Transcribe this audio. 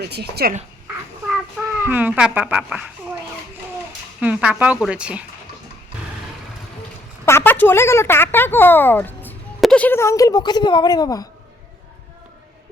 করেছে, চলো। পাপা পাপা, পাপাও করেছে। পাপা চলে গেল, টাটা কর। তো সেটা তো আঙ্কেল বকা দেবে, বাবারে বাবা।